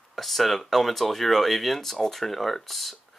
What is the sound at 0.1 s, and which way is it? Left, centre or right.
Speech, centre.